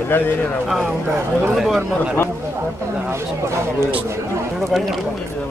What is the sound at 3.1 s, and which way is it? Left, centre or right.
Speech, right.